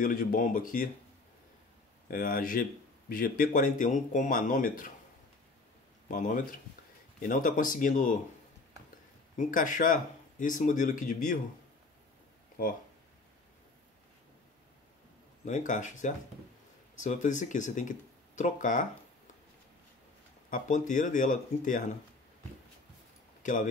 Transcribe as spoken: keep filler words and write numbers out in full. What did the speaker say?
De bomba aqui, é a G, G P quarenta e um com manômetro, manômetro, e não tá conseguindo encaixar esse modelo aqui de birro, ó, não encaixa, certo? Você vai fazer isso aqui, você tem que trocar a ponteira dela interna, que ela vem.